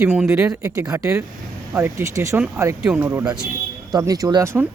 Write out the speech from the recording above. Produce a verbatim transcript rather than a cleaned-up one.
একটি মন্দিরের, একটি ঘাটের, আর একটি স্টেশন, আর একটি অন্য রোড আছে। তো আপনি চলে আসুন।